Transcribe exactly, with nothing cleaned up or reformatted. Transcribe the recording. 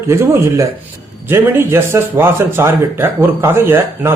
எதுவும் இல்லை. Gemini S S Vasan சார்கிட்ட ஒரு கதையை நான்.